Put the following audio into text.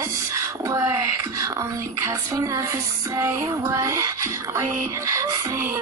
Work only 'cause we never say what we think.